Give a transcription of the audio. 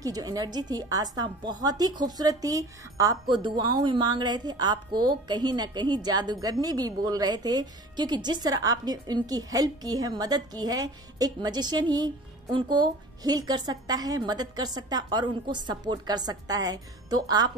की जो एनर्जी थी आज बहुत ही खूबसूरत थी। आपको दुआओं में मांग रहे थे, आपको कहीं ना कहीं जादूगरनी भी बोल रहे थे, क्योंकि जिस तरह आपने उनकी हेल्प की है, मदद की है, एक मजिशियन ही उनको हील कर सकता है, मदद कर सकता है और उनको सपोर्ट कर सकता है। तो आप।